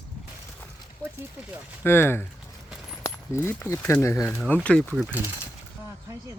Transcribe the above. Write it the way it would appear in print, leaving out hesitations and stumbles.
꽃이 이쁘죠? 예. 이쁘게 폈네. 엄청 이쁘게 폈네. 아, 간신.